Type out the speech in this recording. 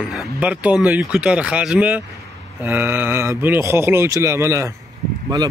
1 tonna yuk ko'tarish hajmi. Buni xohlovchilar mana.